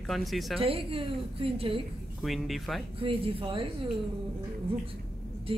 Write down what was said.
On c7. Take, queen take. Queen d5. Queen d5, rook.